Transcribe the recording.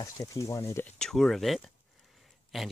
Asked if he wanted a tour of it, and